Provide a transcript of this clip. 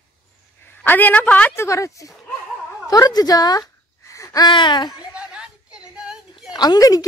அது என்ன பார்த்து குறைச்சு துரத்துச்சா? அங்க நிக்க.